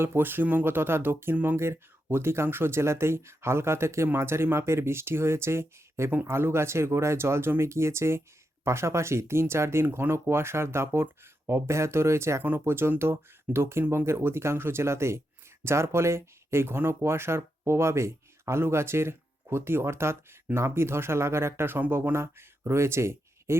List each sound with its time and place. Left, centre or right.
0.0 s speech: right